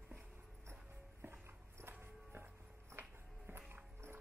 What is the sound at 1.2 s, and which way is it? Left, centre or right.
Music, right.